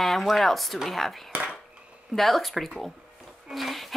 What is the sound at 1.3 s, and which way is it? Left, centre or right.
Dishes, centre.